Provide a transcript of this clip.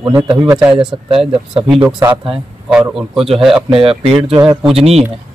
उन्हें तभी बचाया जा सकता है जब सभी लोग साथ आएं और उनको जो है अपने पेड़ जो है पूजनीय है।